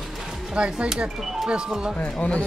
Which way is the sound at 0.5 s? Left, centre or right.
Centre.